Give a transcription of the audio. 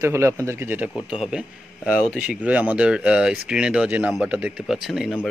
হলে আপনাদেরকে যেটা করতে হবে, অতি শীঘ্রই আমাদের স্ক্রিনে দেওয়া যে নাম্বারটা দেখতে পাচ্ছেন এই নাম্বার।